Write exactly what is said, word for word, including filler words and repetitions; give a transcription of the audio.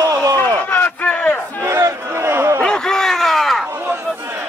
Слава нації! Україна!